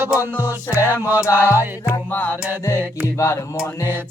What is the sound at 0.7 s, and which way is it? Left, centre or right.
Music, left.